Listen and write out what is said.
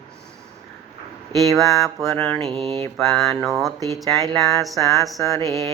એવા પરણી પાનોતી ચાલ્યા સાસરે.